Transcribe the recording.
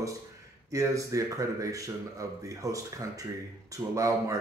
Is the accreditation of the host country to allow.